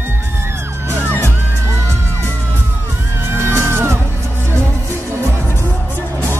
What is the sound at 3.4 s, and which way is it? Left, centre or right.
Music, right.